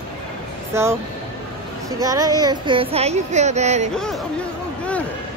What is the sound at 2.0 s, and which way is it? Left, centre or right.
Speech, centre.